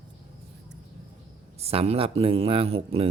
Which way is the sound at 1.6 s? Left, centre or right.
Right.